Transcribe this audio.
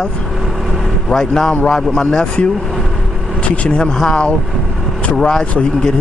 Right now I'm riding with my nephew, teaching him how to ride so he can get